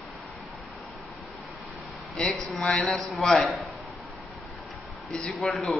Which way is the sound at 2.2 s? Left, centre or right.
Centre.